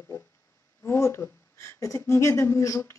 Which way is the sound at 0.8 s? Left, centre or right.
Left.